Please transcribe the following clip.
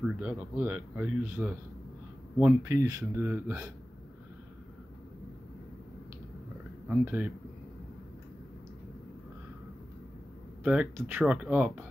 Screwed that up. Look at that. I used the one piece and did it. All right, untape. Back the truck up.